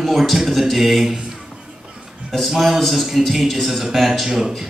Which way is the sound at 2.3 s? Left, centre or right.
Centre.